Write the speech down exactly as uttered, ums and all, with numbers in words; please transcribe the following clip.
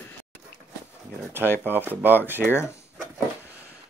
Get our tape off the box here.